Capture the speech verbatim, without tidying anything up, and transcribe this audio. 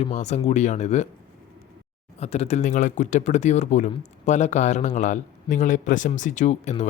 മാസം കൂടിയാണിത്. അത്തരത്തിൽ നിങ്ങളെ കുറ്റപ്പെടുത്തിയവർ പോലും പല കാരണങ്ങളാൽ നിങ്ങളെ പ്രശംസിച്ചു എന്ന്.